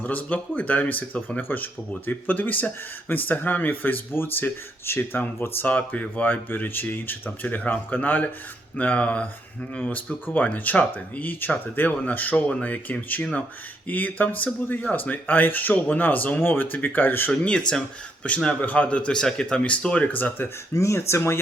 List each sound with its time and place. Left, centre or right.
0.0 s speech: left
17.4 s speech: centre; by 20.5 s left
20.7 s speech: left